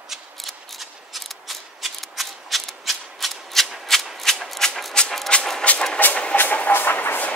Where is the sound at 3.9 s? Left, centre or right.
Centre.